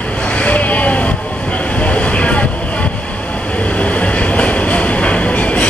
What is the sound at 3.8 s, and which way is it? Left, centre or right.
Train, left.